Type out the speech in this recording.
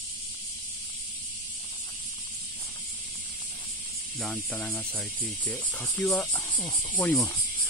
ランタナが咲いていて、柿はここにも。